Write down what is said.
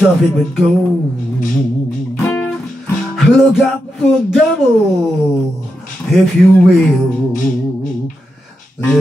Stuff it with gold. Look out for devil, if you will.